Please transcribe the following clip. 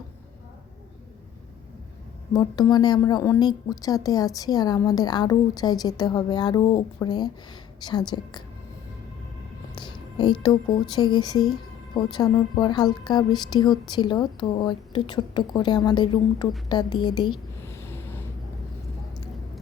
বর্তমানে আমরা অনেক উঁচাতে আছি, আর আমাদের আরও উঁচায় যেতে হবে, আরও উপরে সাজেক। এই তো পৌঁছে গেছি। পৌঁছানোর পর হালকা বৃষ্টি হচ্ছিল, তো একটু ছোট্ট করে আমাদের রুম ট্যুরটা দিয়ে দিই।